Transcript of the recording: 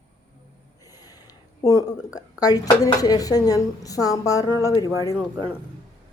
കഴിച്ചതിന് ശേഷം ഞാൻ സാമ്പാറിനുള്ള പരിപാടി നോക്കുകയാണ്.